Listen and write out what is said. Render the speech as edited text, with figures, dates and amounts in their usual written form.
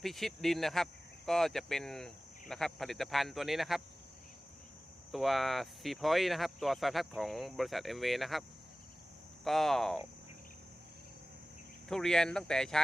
พิชิตดินนะครับ ก็จะเป็นนะครับผลิตภัณฑ์ตัวนี้นะครับ ตัว C Point นะครับ ตัวซอยพัดของบริษัท MW นะครับ ก็ ทุเรียนตั้งแต่ใช้